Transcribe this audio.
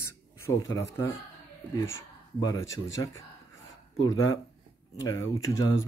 Sol tarafta bir bar açılacak. Burada uçacağınız.